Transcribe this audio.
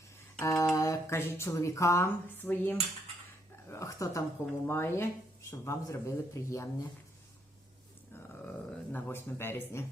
Кажіть чоловікам своїм, хто там кому має, щоб вам зробили приємне на 8 березня.